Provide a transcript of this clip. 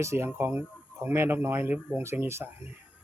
เสียงของแม่นกน้อยหรือวงเสียงอีสาน